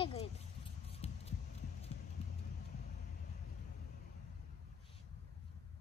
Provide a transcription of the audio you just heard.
Бегает.